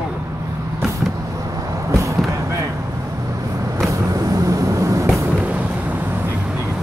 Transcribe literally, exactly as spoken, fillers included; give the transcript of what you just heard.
Bam, bam.